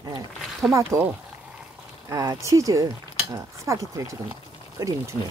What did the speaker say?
토마토 치즈 스파게티를 지금 끓이는 중이에요.